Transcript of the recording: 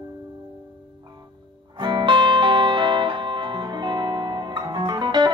(no speech)